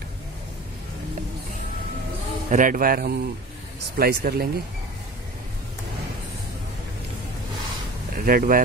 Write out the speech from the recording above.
Red wire हम splice कर लेंगे। Red wire.